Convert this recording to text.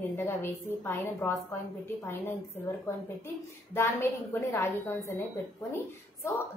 నిండగా వేసి పైన brass coin పెట్టి, పైన సిల్వర్ కాయిన్ పెట్టి, దాని మీద ఇంకొన్ని రాగి కాయిన్స్ అనేవి పెట్టుకొని సో.